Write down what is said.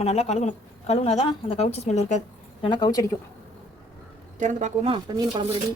நல்லா கழுவணும். கழுவுனா தான் அந்த கவுச்சி ஸ்மெல் இருக்காது. இல்லைன்னா கவுச்சி அடிக்கும். திறந்து பார்க்குவோமா? இப்போ மீன் குழம்பு ரெடி.